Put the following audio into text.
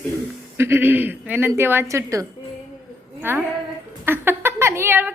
ಏನಂತೀವ ಚುಟ್ಟು? ನೀ ಹೇಳ್ಬೇಕು.